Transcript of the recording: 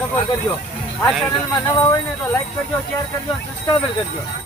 Support કરજો. આ ચેનલમાં નવા હોય ને તો લાઈક કરજો, શેર કરજો અને સબસ્ક્રાઈબ કરજો.